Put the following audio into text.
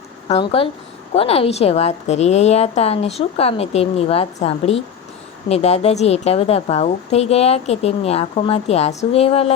Uncle કોના વિશે વાત કરી રહ્યા હતા અને શું કામે તેમની વાત સાંભળી ને દાદાજી એટલા બધા ભાવુક થઈ ગયા કે તેમની આંખોમાંથી આંસુ વહેવા લાગ્યા?